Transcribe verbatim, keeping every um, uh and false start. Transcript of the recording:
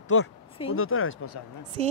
Doutor? Sim. O doutor é o responsável, né? Sim.